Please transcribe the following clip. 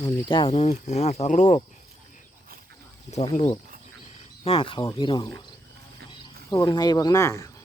เอานี่เจ้าหนึ่ง สองลูก สองลูก นาเขาพี่น้อง เบิ่งไฮ่เบิ่งนา